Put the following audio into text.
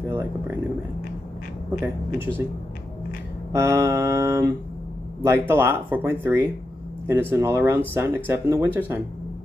Feel like a brand new man. Okay, interesting. Liked a lot, 4.3, and it's an all-around scent except in the wintertime.